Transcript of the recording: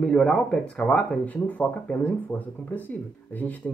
Melhorar o pecto excavatum, a gente não foca apenas em força compressiva. A gente tem